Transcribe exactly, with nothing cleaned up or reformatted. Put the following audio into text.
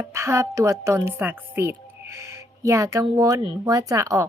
ภาพตัวตนศักดิ์สิทธิ์ อย่ากังวลว่าจะออก